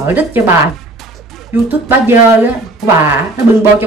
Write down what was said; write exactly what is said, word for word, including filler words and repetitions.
Đích cho bà. YouTube bá dơ á của bà nó bưng bô cho.